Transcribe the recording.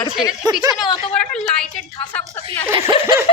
পিছনে অত বড় একটা লাইটের ঢাসা কোথা দিয়ে আসছে?